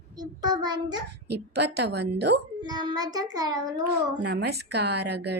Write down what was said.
21. 21. ನಮಸ್ಕಾರಗಳು. ನಮಸ್ಕಾರಗಳು.